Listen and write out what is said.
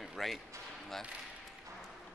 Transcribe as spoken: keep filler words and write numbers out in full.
Right, left.